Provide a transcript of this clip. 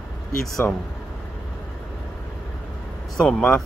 Eat some of my